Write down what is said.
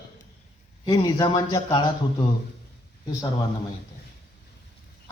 हे निजामांच्या काळात होतं, हे सर्वांना माहीत आहे.